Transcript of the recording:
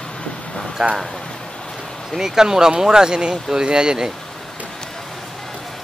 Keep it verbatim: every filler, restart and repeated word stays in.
Makan. Sini ikan murah-murah sini. Tuh di sini aja nih.